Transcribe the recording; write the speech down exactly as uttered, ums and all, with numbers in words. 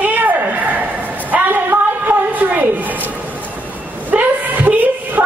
Here and in my country, this peace.